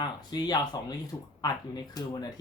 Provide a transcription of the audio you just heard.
ซีรีส์ยาวสองเรื่องที่ถูกอัดอยู่ในคืนวันอาทิตย์